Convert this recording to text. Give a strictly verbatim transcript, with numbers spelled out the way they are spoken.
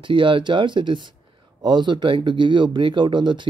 three hour charts, it is also trying to give you a breakout on the three.